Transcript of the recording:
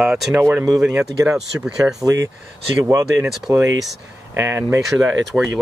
to know where to move it. And you have to get out super carefully so you can weld it in its place and make sure that it's where you